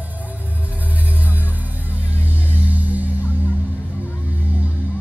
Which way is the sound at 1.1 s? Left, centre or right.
Right.